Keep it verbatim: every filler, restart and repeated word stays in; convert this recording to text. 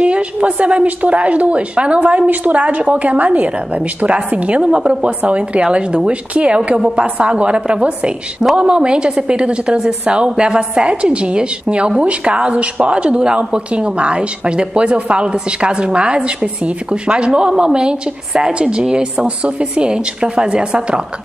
Dias você vai misturar as duas, mas não vai misturar de qualquer maneira, vai misturar seguindo uma proporção entre elas duas, que é o que eu vou passar agora para vocês. Normalmente esse período de transição leva sete dias, em alguns casos pode durar um pouquinho mais, mas depois eu falo desses casos mais específicos, mas normalmente sete dias são suficientes para fazer essa troca.